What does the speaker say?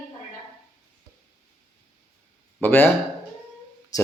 बाब्या.